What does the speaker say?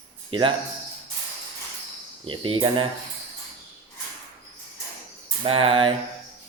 ปิดละ อย่าตีกันนะ บาย